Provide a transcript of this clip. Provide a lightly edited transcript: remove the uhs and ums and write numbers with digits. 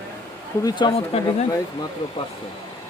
খুবই চমৎকার design. Price মাত্র 500।